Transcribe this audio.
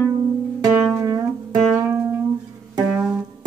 (no speech)